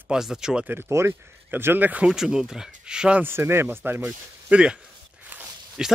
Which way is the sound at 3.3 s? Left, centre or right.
Right.